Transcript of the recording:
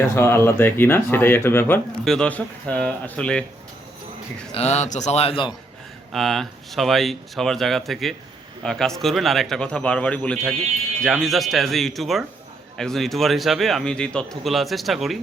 আল্লাহ দেয় কি না সেটাই একটা ব্যাপার। প্রিয় দর্শক, আসলে আচ্ছা চালায় যাও। সবাই সবার জায়গা থেকে কাজ করবেন। আর একটা কথা বারবারই বলে থাকি যে আমি just as a YouTuber, একজন ইউটিউবার হিসাবে আমি যেই তথ্যগুলো চেষ্টা করি।